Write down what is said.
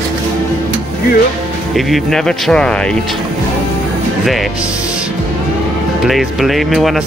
Yeah. If you've never tried this, please believe me when I